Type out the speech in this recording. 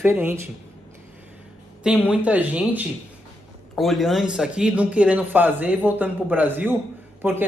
Diferente. Tem muita gente olhando isso aqui, não querendo fazer e voltando pro Brasil, porque